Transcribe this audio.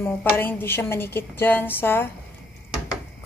Mo para hindi siya manikit dyan sa